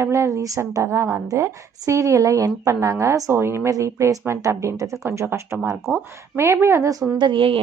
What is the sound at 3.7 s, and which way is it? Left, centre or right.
A woman's voice, right.